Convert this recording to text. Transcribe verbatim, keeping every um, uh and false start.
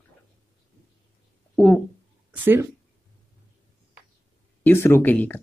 वो सिर्फ इस रो के लिए करता।